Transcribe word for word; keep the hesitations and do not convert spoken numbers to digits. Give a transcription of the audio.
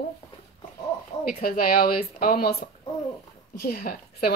Oh, oh. Because I always almost, Oh. yeah, because I